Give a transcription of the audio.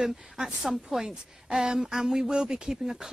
At some point, and we will be keeping a